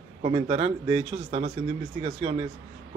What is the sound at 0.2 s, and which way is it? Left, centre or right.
A man's voice, right.